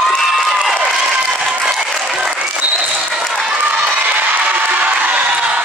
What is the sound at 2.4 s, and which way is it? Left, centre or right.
Applause, right.